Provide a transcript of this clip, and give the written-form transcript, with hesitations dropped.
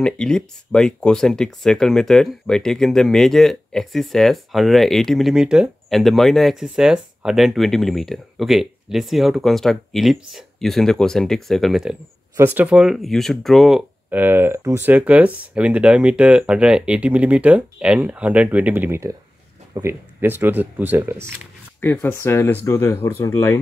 An ellipse by concentric circle method by taking the major axis as 180 mm and the minor axis as 120 mm. Okay, let's see how to construct ellipse using the concentric circle method. First of all, you should draw two circles having the diameter 180 mm and 120 mm. Okay, let's draw the two circles. Okay, first let's draw the horizontal line.